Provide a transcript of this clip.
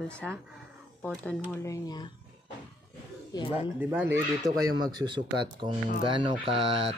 Sa button holder niya. Yan. Di bale, dito kayo magsusukat kung gaano ka.